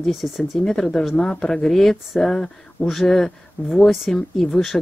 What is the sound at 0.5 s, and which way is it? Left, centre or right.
Speech, centre.